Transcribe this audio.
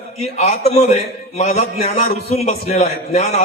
की आतमध्ये माझा ज्ञाना रुसून बसलेला आहे. ज्ञान.